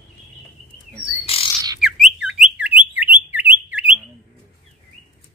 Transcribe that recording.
Tangane dhuwur.